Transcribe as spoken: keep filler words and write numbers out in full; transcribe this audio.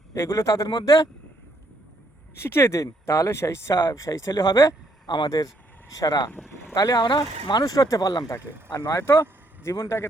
এগুলো তাদের মধ্যে শিখিয়ে দিন, তাহলে সেই সেই ছেলে হবে আমাদের সেরা। তাহলে আমরা মানুষ করতে পারলাম তাকে, আর নয়তো জীবনটাকে।